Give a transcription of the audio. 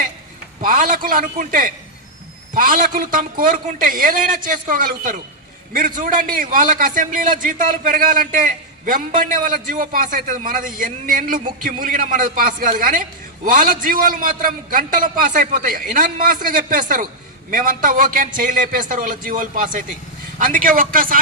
పాలకులు అనుకుంటే, పాలకులు తము కోరుకుంటే ఏదైనా చేసుకోగలుగుతారు. మీరు చూడండి, వాళ్ళకి అసెంబ్లీలో జీతాలు పెరగాలంటే వెంబడినే వాళ్ళ జీవో పాస్ అవుతుంది. మనది ఎన్నేళ్ళు ముక్కి మూలిగినా మనది పాస్ కాదు, కానీ వాళ్ళ జీవోలు మాత్రం గంటలో పాస్ అయిపోతాయి. ఇనాన్మాస్గా చెప్పేస్తారు, మేమంతా ఓకే అని చేయలేపేస్తారు, వాళ్ళ జీవోలు పాస్ అవుతాయి. అందుకే ఒక్కసారి.